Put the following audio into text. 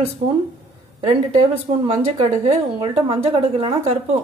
2 table spoon மஞ்சள் கடுகு. உங்கள்கிட்ட மஞ்சள் கடுகு இல்லைன்னா கருப்பு.